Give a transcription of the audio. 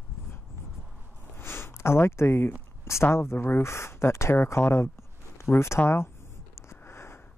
I like the style of the roof, that terracotta roof tile.